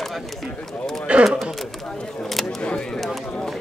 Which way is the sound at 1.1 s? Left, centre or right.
Right.